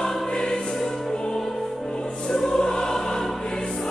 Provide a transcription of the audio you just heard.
함께 죽고 또 주와 함께.